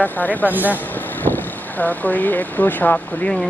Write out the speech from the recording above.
सारे बंद हैं, कोई एक दो शॉप खुली हुई है।